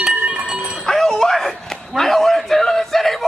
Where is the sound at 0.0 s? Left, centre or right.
Centre.